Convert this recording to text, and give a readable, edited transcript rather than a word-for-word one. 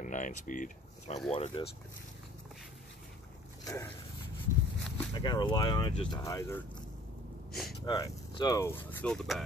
9-speed. That's my water disc. I kind of rely on it just a hyzer. All right, so I filled the bag.